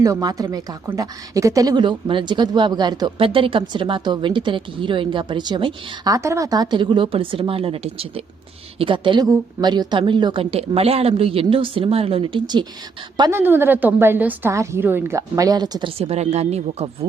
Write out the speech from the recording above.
లో మాత్రమే కాకుండా ఇక తెలుగులో మన జగపతిబాబు గారితో పెద్దరికం సినిమాతో వెండితెరకి హీరోయిన్ గా పరిచయమై ఆ తర్వాత తెలుగులో పలు సినిమాల్లో నటించింది. ఇక తెలుగు మరియు తమిళ్లో కంటే మలయాళంలో ఎన్నో సినిమాలలో నటించి 1990లో స్టార్ హీరోయిన్ గా మలయాళ చిత్రసీమ రంగాన్ని ఒక